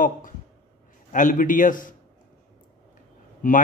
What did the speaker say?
LBDS।